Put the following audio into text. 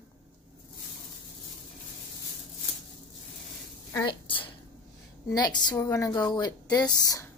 Alright, next we're gonna go with this.